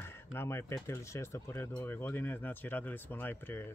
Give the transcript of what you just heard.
Nama je peta ili šesta po redu ove godine, znači radili smo najpre.